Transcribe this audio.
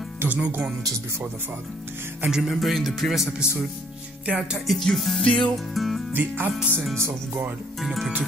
Does not go unnoticed before the Father. And remember in the previous episode, that if you feel the absence of God in a particular